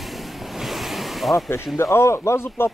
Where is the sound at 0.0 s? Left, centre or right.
Centre.